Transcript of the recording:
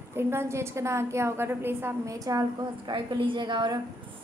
Ringtone change करना आ गया होगा तो प्लीज़ आप मेरे चैनल को सब्सक्राइब कर लीजिएगा और।